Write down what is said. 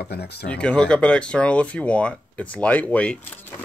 You can hook up an external if you want. It's lightweight.